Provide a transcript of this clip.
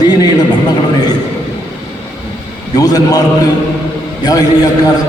മദീനയുടെ ഭരണഘടനയായിരുന്നു. ജൂതന്മാർക്ക് ജാഹിലിയ്യക്കാലത്ത്.